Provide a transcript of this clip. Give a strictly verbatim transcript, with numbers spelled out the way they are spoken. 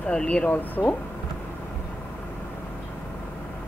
Earlier also.